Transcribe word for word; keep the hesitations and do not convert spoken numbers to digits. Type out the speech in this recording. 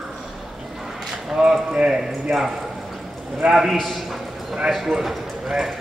Ok, andiamo. Bravissimo. Dai, scorri. Eh.